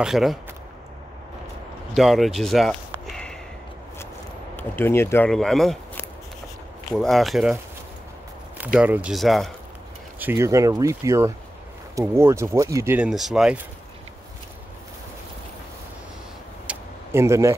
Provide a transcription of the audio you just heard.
Akhirah, Dar al-Jaza. Dunya Dar al-Amal, wal Akhirah Dar al-Jaza. So you're going to reap your rewards of what you did in this life in the next.